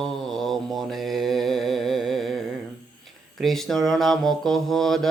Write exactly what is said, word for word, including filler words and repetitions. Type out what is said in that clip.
মনে। কৃষ্ণৰ নাম কহ।